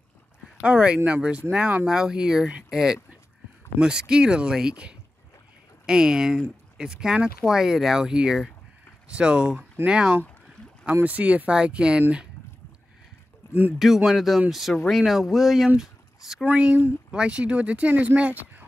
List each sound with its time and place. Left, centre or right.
0.7 s speech: centre
13.5 s speech: right
13.7 s speech: centre
15.8 s a sound: centre
16.4 s speech: right